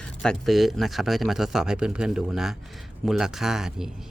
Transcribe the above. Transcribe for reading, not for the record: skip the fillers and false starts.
สั่งซื้อนะครับแล้วก็จะมาทดสอบให้เพื่อนๆดูนะ มูลค่านี่